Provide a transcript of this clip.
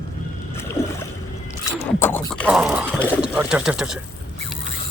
അടിച്ചടിച്ചടിച്ചടിച്ച്.